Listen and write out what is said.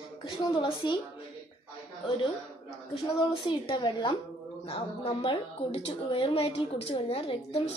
കൃഷ്ണതുളസി ഇട്ട വെള്ളം നമ്മൾ വെറും വയറ്റിൽ കുടിച്ചു കഴിഞ്ഞാൽ രക്തം.